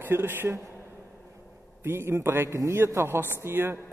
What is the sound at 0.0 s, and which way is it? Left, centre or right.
Speech, right.